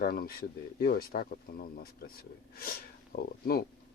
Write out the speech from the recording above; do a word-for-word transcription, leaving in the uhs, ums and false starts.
Екраном сюди. І ось так от воно у нас працює. От. Ну,